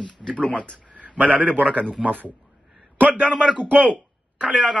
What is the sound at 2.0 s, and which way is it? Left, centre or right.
Speech, right.